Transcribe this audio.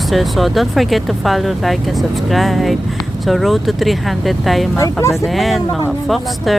So don't forget to follow, like, and subscribe. So road to 300 tayo, mga kabalen, mga Foxter.